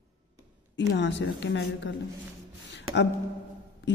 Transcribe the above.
यहाँ से रख के मेजर कर लो। अब।